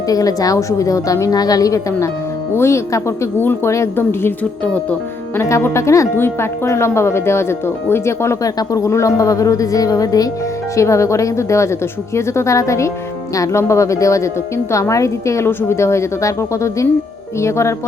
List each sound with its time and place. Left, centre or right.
0.1 s a woman's voice: left
2.6 s a woman's voice: left
3.4 s speech: left
5.4 s a woman's voice: left
6.1 s a woman's voice: left
10.8 s a woman's voice: left